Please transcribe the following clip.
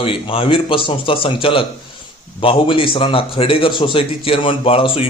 महावीर पतसंस्था संचालक Baahubali Israna, Khardekar society chairman बाळासू.